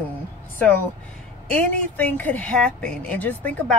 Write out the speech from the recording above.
So anything could happen. And just think about